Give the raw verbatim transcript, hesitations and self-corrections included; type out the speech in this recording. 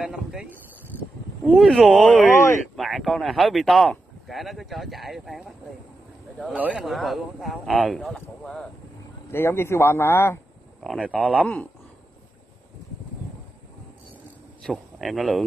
Năm ký. Ui rồi, mẹ con này hơi bị to. Kệ nó cứ cho chạy đi, phan bắt liền. Lưỡi anh lưỡi bự không sao. Ừ. Vậy giống như siêu bền mà. Con này to lắm. Xù, em nó lượng.